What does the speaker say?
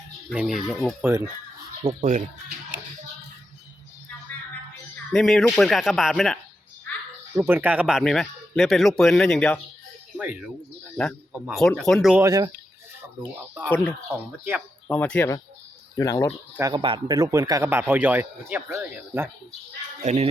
นี่ลูกปืน ลูกปืน นี่มีลูกปืนกากบาทไหมน่ะ ลูกปืนกากบาทมีไหมหรือเป็นลูกปืนนั่นอย่างเดียว ไม่รู้เหมือนกัน นะ ก็เหมา ค้นดูเอาใช่ไหม ต้องดูเอาก็ ค้นดู ของมาเทียบ เอามาเทียบนะอยู่หลังรถกากบาทมันเป็นลูกปืนกากบาทพอยอย มาเทียบเลยเนี่ย นะเออนี่